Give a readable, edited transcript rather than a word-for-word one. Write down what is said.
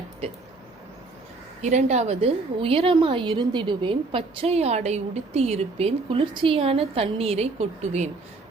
இரண்டாவது, உயரமாயிருந்திடுவேன், பச்சை ஆடை உடுத்தியிருப்பேன், குளிர்ச்சியான தண்ணீரை கொட்டுவேன்.